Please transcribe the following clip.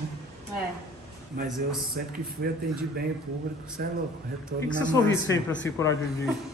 É. Mas eu sempre que fui atendi bem o público, você é louco. Retorno. Por que você sorri sempre assim, coragem de...